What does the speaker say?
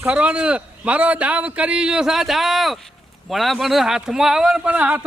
ખરો ને મારો દાવ કરી ગયો છે, દાવ. ભણા પણ હાથમાં આવે ને, પણ હાથ.